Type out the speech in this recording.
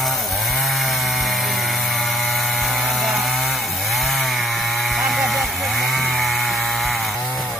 (no speech)